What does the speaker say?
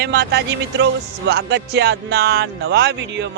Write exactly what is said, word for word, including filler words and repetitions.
માતાજી મિત્રો, સ્વાગત છે આજના નવા વિડીયોમાં.